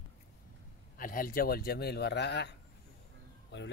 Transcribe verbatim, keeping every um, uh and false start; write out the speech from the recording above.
على هالجو الجميل والرائع.